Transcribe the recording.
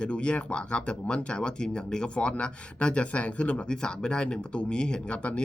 จะดูแย่กว่าครับแต่ผมมั่นใจว่าทีมอย่างเดกฟอสนะน่าจะแซงขึ้นลำดับที่ 3 ไปได้ 1 ประตูมีเห็นครับตอนนี้